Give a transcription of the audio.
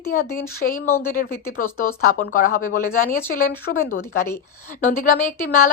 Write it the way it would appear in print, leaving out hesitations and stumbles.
তৃতীয়ার দিন সেই মন্দিরের ভিত্তিপ্রস্তর স্থাপন করা হবে বলে জানিয়েছিলেন শুভেন্দু অধিকারী। নন্দীগ্রামে একটি মেলা।